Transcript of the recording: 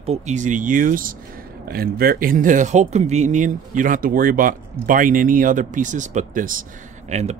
Easy to use and very in the whole convenient. You don't have to worry about buying any other pieces but this. And the